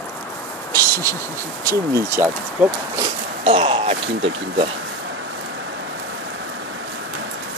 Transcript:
Jimmy, Schatz, komm. Ah, Kinder, Kinder.